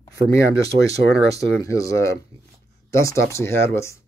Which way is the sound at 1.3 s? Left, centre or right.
Centre.